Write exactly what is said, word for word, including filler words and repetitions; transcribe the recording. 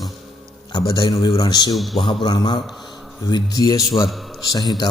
આ બધાનું વિવરણ શિવ મહાપુરાણમાં વિદ્યેશ્વર સંહિતા.